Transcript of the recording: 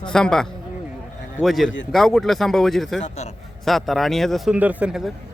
सांबा वजीर. गाव कुठलं सांबा वजीरचं? सातारा. आणि ह्याचं सुंदर सण ह्याचं?